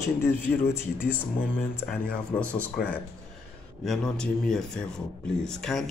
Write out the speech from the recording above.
Watching this video till this moment and you have not subscribed, you are not doing me a favor. Please kindly.